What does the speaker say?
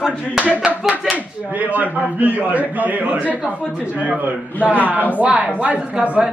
Check the footage. VAR, VAR, VAR. Check the footage. Nah, why? Why is this guy burning?